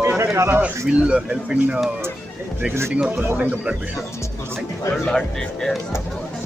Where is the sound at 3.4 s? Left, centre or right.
Right.